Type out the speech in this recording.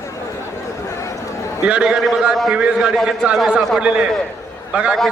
या ठिकाणी बघा, टीव्हीएस गाडीची चावी सापडलेली आहे बघा.